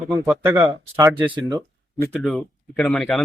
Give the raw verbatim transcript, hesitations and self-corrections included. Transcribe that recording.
కొత్తగా స్టార్ట్ చేసిండు మిత్రుడు ఇక్కడ మనకి.